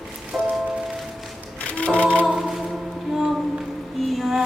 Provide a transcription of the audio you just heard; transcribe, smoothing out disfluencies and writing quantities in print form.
그 어려운.